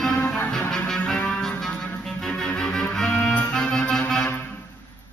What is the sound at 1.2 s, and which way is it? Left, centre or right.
Music, centre.